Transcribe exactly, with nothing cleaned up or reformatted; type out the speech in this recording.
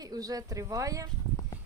Уже триває.